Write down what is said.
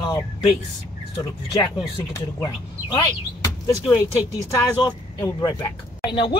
base so the jack won't sink into the ground. All right, let's get ready to take these ties off and we'll be right back. All right, now